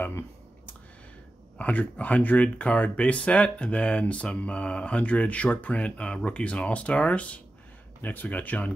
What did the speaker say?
100 card base set, and then some 100 short print rookies and all-stars. Next we got John